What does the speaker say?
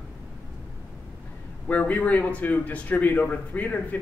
Where we were able to distribute over 350